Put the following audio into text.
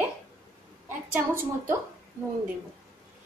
1 চামচ মতো নুন দেব।